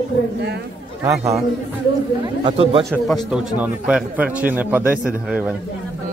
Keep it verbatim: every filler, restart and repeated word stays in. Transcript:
Ага. А тут, бачиш, поштучно, он пер, перчини по десять гривень.